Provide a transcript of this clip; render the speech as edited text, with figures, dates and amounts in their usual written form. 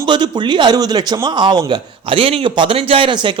50.60 லட்சமாக ஆகுங்க. அதே நீங்கள் 15,000 சேர்க்கும்.